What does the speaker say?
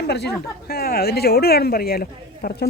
പറിച്ചിട്ടുണ്ട്. അതിന്റെ ചോട് കാണുമ്പോൾ അറിയാലോ. പറിച്ചോണ്ട്.